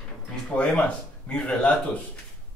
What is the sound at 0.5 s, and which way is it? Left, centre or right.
Speech, centre.